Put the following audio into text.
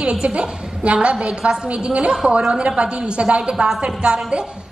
വെച്ചിട്ട് ഞങ്ങൾ ബ്രേക്ക്ഫാസ്റ്റ് മീറ്റിങ്ങിൽ ഓരോന്നിനെ പറ്റി വിശദമായിട്ട് ക്ലാസ് എടുക്കാറുണ്ട്.